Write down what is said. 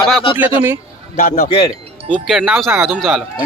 बाबा, कुठले तुम्ही? उपखेड. नाव सांगा तुमचं आलं.